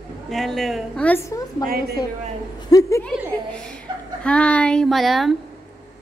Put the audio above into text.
Hello. Asus, Hi everyone. Hi, madam.